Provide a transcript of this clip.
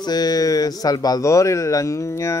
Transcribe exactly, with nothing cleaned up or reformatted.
Eh, Salvador y la niña.